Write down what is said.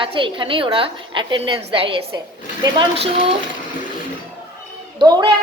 আছে, এখানেই ওরা অ্যাটেন্ডেন্স দেয় এসে। দেবাংশু দৌড়ে।